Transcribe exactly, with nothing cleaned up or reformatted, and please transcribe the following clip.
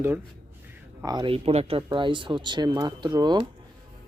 আর এই প্রোডাক্টটার প্রাইস হচ্ছে মাত্র।